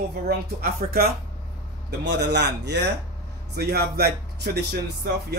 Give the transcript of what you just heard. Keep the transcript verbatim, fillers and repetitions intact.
Move around to Africa, the motherland, yeah? So you have like tradition stuff. You